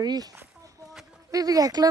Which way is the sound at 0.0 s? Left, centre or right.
Right.